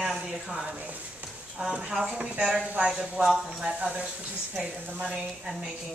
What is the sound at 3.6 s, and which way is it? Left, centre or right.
A man's voice, right.